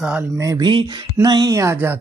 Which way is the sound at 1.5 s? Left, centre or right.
Right.